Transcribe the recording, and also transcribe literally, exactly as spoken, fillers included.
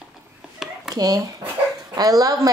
Okay. I love my